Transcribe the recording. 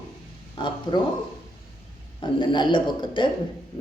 அப்புறம் அந்த நல்ல பக்கத்தை.